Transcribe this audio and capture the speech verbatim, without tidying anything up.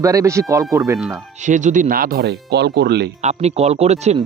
এবারে বেশি কল করবেন না। সে যদি না ধরে কল করলে, আপনি কল করেছেন।